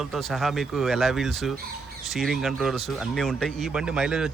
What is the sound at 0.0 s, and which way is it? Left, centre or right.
Speech, centre.